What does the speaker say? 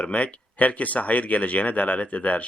Görmek, herkese hayır geleceğine delalet eder.